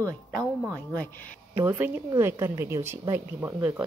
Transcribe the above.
Đau mỏi người. Đối với những người cần phải điều trị bệnh thì mọi người có.